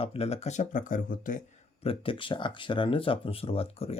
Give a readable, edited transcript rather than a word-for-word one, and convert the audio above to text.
आपल्याला कशा प्रकारे होतंय, प्रत्यक्ष अक्षरानंच आपण सुरुवात करूया.